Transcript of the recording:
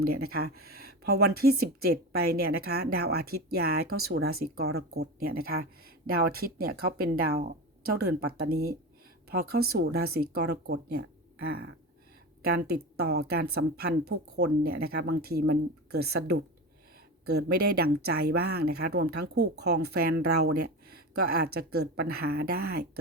เนี่ยนะคะ พอวันที่ 17 ไปเนี่ยนะคะ ดาวอาทิตย์ย้ายเข้าสู่ราศีกรกฎเนี่ยนะคะ ดาวอาทิตย์เนี่ยเขาเป็นดาวเจ้าเรือนปัตตานี พอเข้าสู่ราศีกรกฎเนี่ย การติดต่อการสัมพันธ์ผู้คนเนี่ยนะคะบางทีมันเกิดสะดุด เกิดไม่ได้ดังใจบ้างนะคะ รวมทั้งคู่ครองแฟนเราเนี่ยก็อาจจะเกิดปัญหาได้